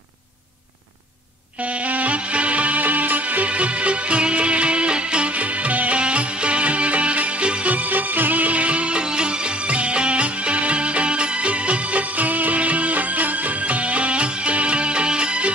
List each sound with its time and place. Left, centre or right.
1.6 s music: right
7.7 s music: right